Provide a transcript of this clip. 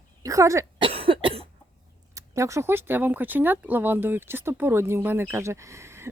І каже: "Якщо хочете, я вам каченят лавандових, чистопородні в мене, каже,